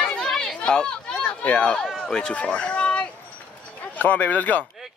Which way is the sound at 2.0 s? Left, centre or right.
Centre.